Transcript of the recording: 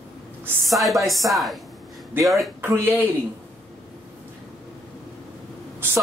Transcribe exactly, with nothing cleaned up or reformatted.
Side by side, they are creating.